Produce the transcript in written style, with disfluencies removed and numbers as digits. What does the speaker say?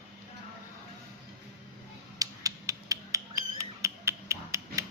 (no speech)